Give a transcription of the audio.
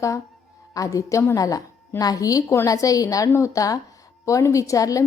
का? आदित्य म्हणाला, नाही, कोणाचा येणार नव्हता, पण विचारलं.